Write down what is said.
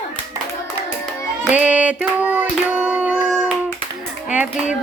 Day to you. Happy.